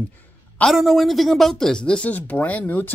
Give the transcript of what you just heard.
I don't know anything about this. This is brand new to